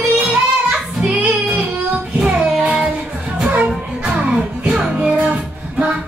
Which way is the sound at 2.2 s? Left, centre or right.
Centre.